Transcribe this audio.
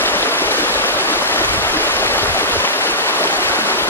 (no speech)